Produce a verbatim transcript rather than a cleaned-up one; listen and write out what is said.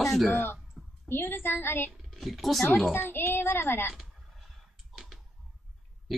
ジで。ミュールさんあれ。引っ越すんだ。沙織さんえーわらわら。引っ